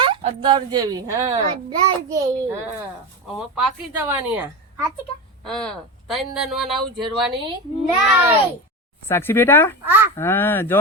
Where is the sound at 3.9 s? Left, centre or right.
Centre.